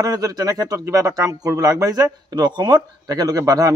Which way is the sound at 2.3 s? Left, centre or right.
Right.